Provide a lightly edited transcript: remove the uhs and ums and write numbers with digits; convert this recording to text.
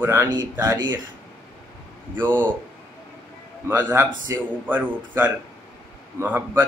पुरानी तारीख़ जो मज़हब से ऊपर उठकर मोहब्बत।